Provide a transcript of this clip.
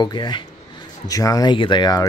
हो गया है, जाने की तैयारी।